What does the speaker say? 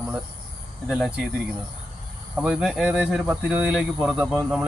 നമ്മൾ ഇതെല്ലാം ചെയ്തിരിക്കുന്നത്. അപ്പോൾ ഇത് ഏകദേശം ഒരു 10-20 കിലോയ്ക്ക് പുറത്ത്. അപ്പോൾ നമ്മൾ